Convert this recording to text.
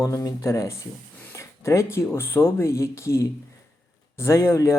Інтересів. Треті особи, які заявляють.